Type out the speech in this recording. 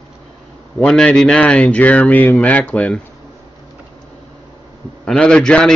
199, Jeremy Maclin. Another Johnny